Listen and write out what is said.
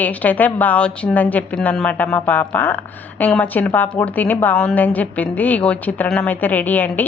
Taste అయితే బాగా వచ్చిందని చెప్పింది అనమాట మా పాప. ఇంకా మా చిన్న పాప కూడా తిని బాగుందని చెప్పింది. ఇగో చిత్రాన్నం అయితే రెడీ అండి.